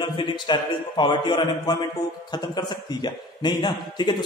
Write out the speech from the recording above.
Feelings, terrorism, poverty और unemployment को खत्म कर सकती है क्या? नहीं ना, ठीक है। तो।